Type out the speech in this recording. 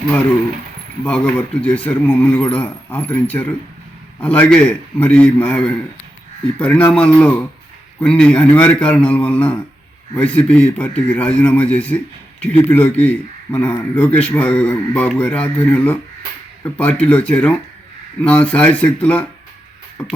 వారు బాగా వర్క్ చేశారు, మమ్మల్ని కూడా ఆదరించారు. అలాగే మరి ఈ పరిణామాల్లో కొన్ని అనివార్య కారణాల వలన వైసీపీ పార్టీకి రాజీనామా చేసి టీడీపీలోకి మన లోకేష్ బాబు గారి ఆధ్వర్యంలో పార్టీలో చేరాం. నా సాయశక్తుల.